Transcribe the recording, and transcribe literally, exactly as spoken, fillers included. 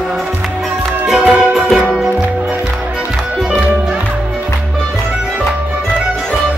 (no speech)